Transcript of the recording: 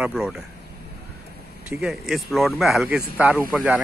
Plot है, ठीक है। इस प्लॉट में हल्के से तार ऊपर जा रहे हैं।